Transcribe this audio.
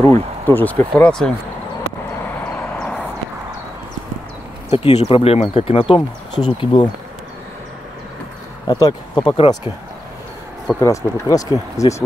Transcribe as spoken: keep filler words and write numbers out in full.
Руль тоже с перфорацией. Такие же проблемы, как и на том Сузуки было. А так, по покраске. Покраска, по покраске. Здесь.